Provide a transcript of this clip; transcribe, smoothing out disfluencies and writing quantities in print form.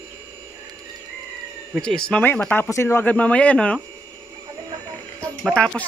Which is mamaya, matapos din agad mamaya yan, ano? Matapos.